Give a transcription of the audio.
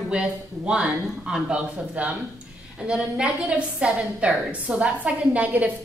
With 1 on both of them. And then a negative 7/3. So that's like a negative